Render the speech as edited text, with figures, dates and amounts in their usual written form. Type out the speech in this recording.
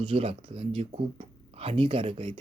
लागतात आणि जी खूप हानिकारक आहे.